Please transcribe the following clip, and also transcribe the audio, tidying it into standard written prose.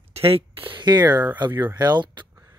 Take care of your health.